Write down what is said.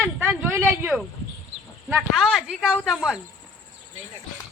તને જોઈ લેજો. ના ખાવા જી ખાવું તમને.